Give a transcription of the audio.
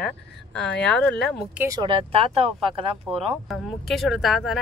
யாரும் இல்லை, முகேஷோட தாத்தாவை பார்க்க தான் போகிறோம். முகேஷோட தாத்தானா.